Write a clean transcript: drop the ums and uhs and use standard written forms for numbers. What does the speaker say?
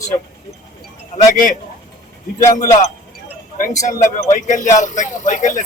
అలాగే దివ్యాంగుల పెన్షన్ల వైకల్య.